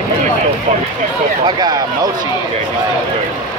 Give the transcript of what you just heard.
My guy Mochi is like.